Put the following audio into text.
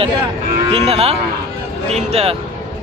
তিনটা না? তিনটা।